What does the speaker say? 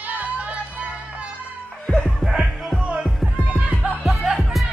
Come on.